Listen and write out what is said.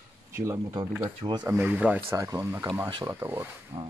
Csillagmotor dugattyúhoz, ami egy Wright Cyclone-nak a másolata volt.